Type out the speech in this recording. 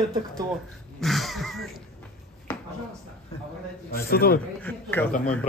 Это кто? Что Это мой брат.